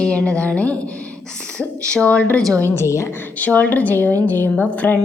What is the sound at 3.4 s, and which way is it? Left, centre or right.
A woman's voice, left.